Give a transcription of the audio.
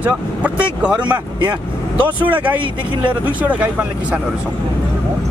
प्रत्येक घरमा यहाँ 10वटा गाईदेखि लिएर 200वटा गाई पाल्ने किसानहरू छौँ।